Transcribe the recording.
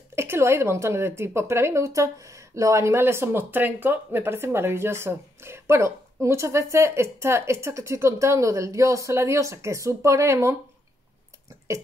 Es que lo hay de montones de tipos, pero a mí me gustan los animales, son mostrencos, me parecen maravillosos. Bueno, muchas veces esto que estoy contando del dios o la diosa que suponemos.